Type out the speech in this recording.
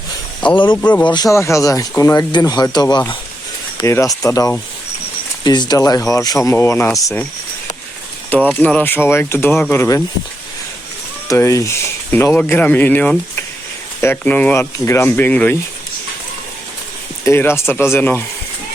আল্লাহর উপরে ভরসা রাখা যায়, কোনো একদিন হয়তো বা এই রাস্তাটাও পিচ ঢালাই হওয়ার সম্ভাবনা আছে। তো আপনারা সবাই একটু দোয়া করবেন। তো এই নবগ্রাম ইউনিয়ন ১ নং ওয়ার্ড, গ্রাম বেংরই, এই রাস্তাটা যেন।